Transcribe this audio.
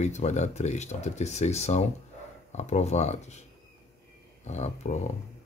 Vai dar 3. Então, 36 são aprovados. Aprovados.